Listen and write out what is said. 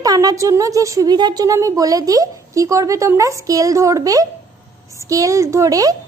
টানার জন্য যে সুবিধার জন্য আমি বলে দিই কি করবে তোমরা, স্কেল ধরবে, স্কেল ধরে।